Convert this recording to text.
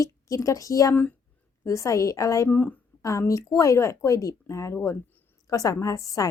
กินกระเทียม หรือใส่อะไร มีกล้วยด้วยกล้วยดิบนะคะทุกคนก็สามารถใส่